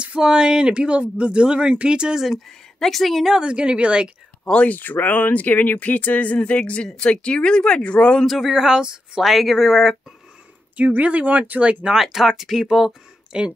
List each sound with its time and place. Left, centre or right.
0.0 s speech: centre
2.2 s speech: centre
3.3 s speech: centre
4.6 s speech: left; by 8.3 s centre
8.3 s speech: centre
8.5 s speech: centre
9.2 s speech: centre
10.8 s speech: right
11.8 s speech: centre